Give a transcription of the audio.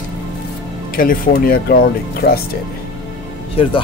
California garlic crusted. Here's the